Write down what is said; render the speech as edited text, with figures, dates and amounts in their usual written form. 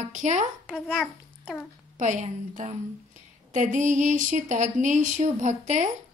आख्यापयन्तं तदीयेषु तग्नेषु भक्तैर्।